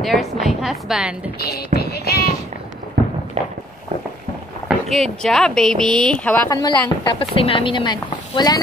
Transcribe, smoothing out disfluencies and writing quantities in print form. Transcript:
There's my husband. Good job, baby. Hawakan mo lang. Tapos si Mami naman. Wala.